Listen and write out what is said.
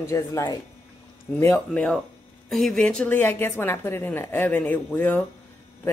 Just like melt, melt. Eventually, I guess when I put it in the oven, it will.